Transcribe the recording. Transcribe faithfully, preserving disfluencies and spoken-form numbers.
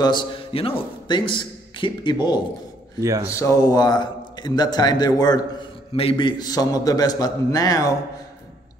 Because, you know, things keep evolving. Yeah. So uh, in that time they were maybe some of the best, but now.